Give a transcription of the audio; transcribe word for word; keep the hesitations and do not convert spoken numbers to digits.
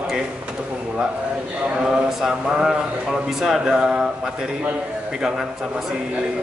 Oke untuk pemula. Eh, sama kalau bisa ada materi pegangan sama si.